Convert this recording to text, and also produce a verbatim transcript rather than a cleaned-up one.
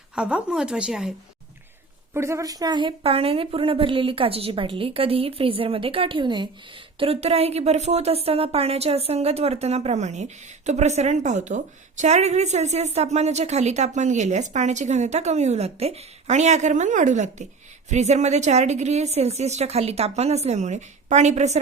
हवा महत्वाची आहे. पुढचा प्रश्न आहे, पाण्याने पूर्ण भरलेली काचेची बाटली कधीही फ्रीझरमध्ये का ठेवू नये? तर उत्तर आहे की बर्फ होत असताना पाण्याच्या असंगत वर्तनाप्रमाणे तो प्रसरण पावतो. चार डिग्री सेल्सिअस तापमानाच्या खाली तापमान गेल्यास पाण्याची घनता कमी होऊ लागते आणि आकारमान वाढू लागते. फ्रीझरमध्ये चार डिग्री सेल्सिअसच्या खाली तापमान असल्यामुळे पाणी प्रसरण.